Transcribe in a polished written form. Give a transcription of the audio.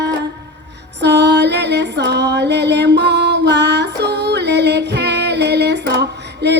ซอเลเลซอเลเลโมวาซูเลเลเคเลเลซอเล